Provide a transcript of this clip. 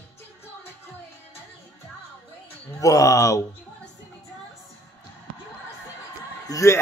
Wow. Yeah.